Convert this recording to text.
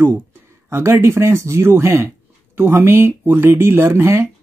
अगर डिफरेंस 0 है तो हमें ऑलरेडी लर्न है।